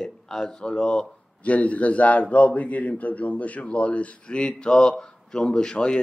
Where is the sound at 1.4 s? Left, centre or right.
Left.